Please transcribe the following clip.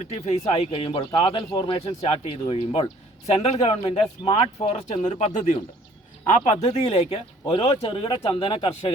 Face ആയി കഴിയുമ്പോൾ, കാതൽ ഫോർമേഷൻ സ്റ്റാർട്ട് ചെയ്ത് കഴിയുമ്പോൾ central government smart forest എന്നൊരു പദ്ധതിയുണ്ട്. ആ പദ്ധതിയിലേക്ക് ഓരോ ചെറുകിട ചന്ദന കർഷകർ.